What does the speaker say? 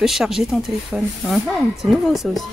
Peux charger ton téléphone. Ah, c'est nouveau ça aussi.